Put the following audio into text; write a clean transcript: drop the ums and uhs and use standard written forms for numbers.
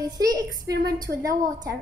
Three experiments with the water.